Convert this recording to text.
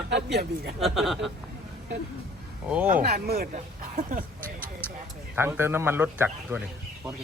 เปรียบอีกอะ โอ้ อำนาจมืดอะ ถังเติมน้ำมันรถจักรตัวนี้